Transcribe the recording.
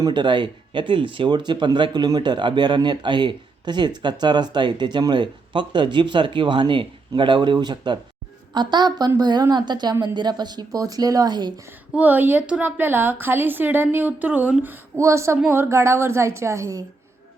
Kilometre आहे. यातील शेवटचे 15 किलोमीटर अभयारण्यात आहे. तसेच कच्चा रस्ता आहे, त्याच्यामुळे फक्त जीपसारखी वाहने गडावर येऊ शकतात. आता आपण भैरवनाथाच्या मंदिरापाशी पोहोचलेलो आहे व येथून आपल्याला खाली सीड्यांनी उतरून व समोर गडावर जायचे आहे.